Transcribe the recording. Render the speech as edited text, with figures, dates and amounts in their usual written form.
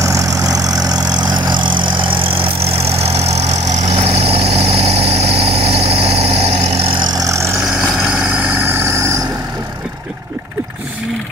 (no speech)